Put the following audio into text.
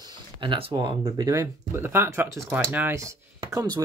And that's what I'm going to be doing. But the PartTractor is quite nice. It comes